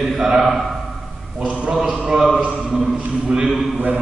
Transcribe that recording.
Χαρά, ως πρώτος πρόεδρος του Δημοτικού Συμβουλίου του.